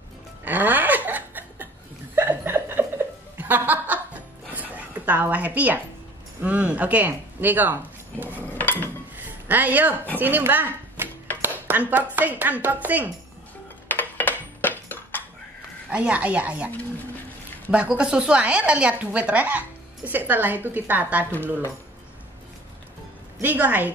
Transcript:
Ah. Ketawa happy ya? Oke, nih kok. Ayo, sini Mbah. Unboxing, unboxing. Ayah, ayah, ayah. Mbahku kesusu aja lihat duit rek. Setelah itu ditata dulu loh. 呢個係。